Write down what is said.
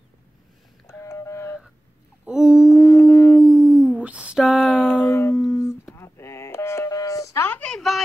Ooh, stop. Stop it. Stop it,